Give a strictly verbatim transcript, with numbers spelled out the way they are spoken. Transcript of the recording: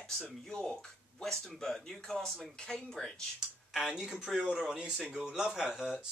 Epsom, York, Westonbirt, Newcastle and Cambridge. And you can pre-order our new single, Love How It Hurts.